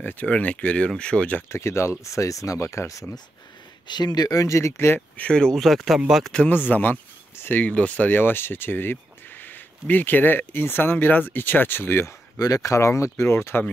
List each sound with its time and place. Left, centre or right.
0.0 s speech: left
1.5 s speech: left
2.0 s speech: left
4.2 s speech: left
5.1 s speech: left
5.4 s speech: centre
6.5 s speech: left
12.4 s speech: left